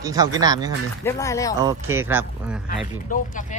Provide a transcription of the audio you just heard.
กินข้าวกินน้ำยังครับนี่ เรียบร้อยแล้ว โอเคครับ ให้พี่ โดบกาแฟ